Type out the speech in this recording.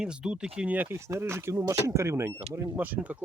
Ні вздутиків, ніяких снарижиків. Ну, машинка рівненька. Машинка.